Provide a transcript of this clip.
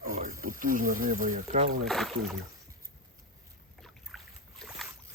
Ой, потужна риба, яка вона потужна.